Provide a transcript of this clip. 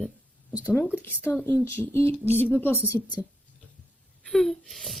Установки такі стали інші. І дійсно класно світиться.